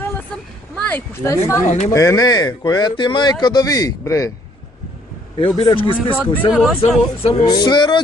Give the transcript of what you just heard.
Sam majku, šta je s vama? E ne, koja ti je majka od ovih, bre? Evo birački spiskovi, samo Sve.